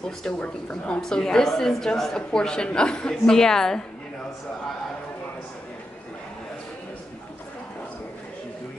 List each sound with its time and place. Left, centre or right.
0.0 s a woman's voice: centre